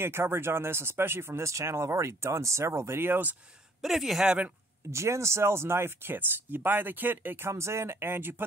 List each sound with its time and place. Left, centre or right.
0.0 s speech: right
3.8 s speech: centre
4.9 s speech: right